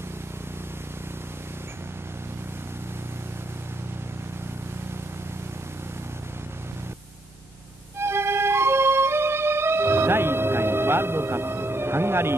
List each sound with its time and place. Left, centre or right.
8.0 s music: right